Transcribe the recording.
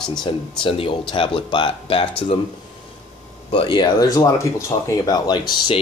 And send the old tablet back to them. But yeah, there's a lot of people talking about like